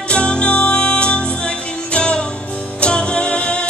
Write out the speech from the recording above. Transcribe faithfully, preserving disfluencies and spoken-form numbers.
Don't know where else I can go, Father.